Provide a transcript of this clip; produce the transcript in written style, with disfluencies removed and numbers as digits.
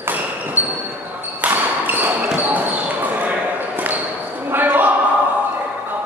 唔係我。